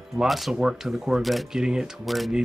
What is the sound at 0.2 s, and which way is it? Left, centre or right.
Speech, right.